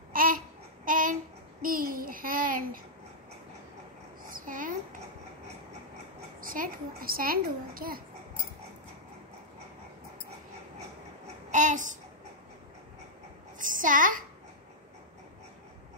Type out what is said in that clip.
A N D hand. Sand, sand हुआ क्या? S. सा।